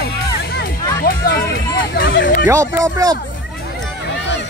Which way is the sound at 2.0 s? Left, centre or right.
Left.